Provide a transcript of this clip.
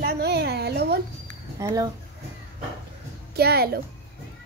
Hello बोल। Hello. क्या hello?